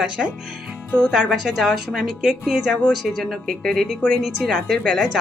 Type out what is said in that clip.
বাসায়। তো তার বাসায় যাওয়ার সময় আমি কেক নিয়ে যাব, সেজন্য কেকটা রেডি করে নিচ্ছি রাতের বেলায়।